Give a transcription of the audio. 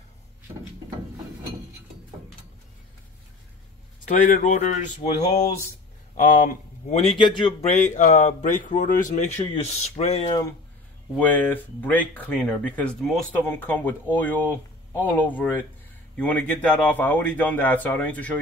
Slated rotors with holes. When you get your brake rotors, make sure you spray them with brake cleaner because most of them come with oil all over it. You want to get that off. I already done that, so I don't need to show you.